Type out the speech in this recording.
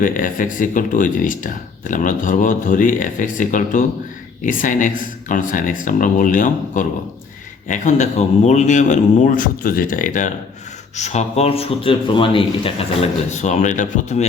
F x equal to ওই জিনিসটা। তাহলে আমরা ধরি F x equal to এই সাইন এক্স, কারণ সাইন এক্সটা আমরা মূল নিয়ম করব। এখন দেখো, মূল নিয়মের মূল সূত্র যেটা, এটা সকল সূত্রের প্রমাণই এটা কাজে লাগবে। সো আমরা এটা প্রথমে।